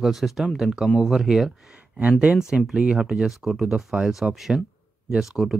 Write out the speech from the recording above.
System, then come over here and then simply you have to just go to the files option, just go to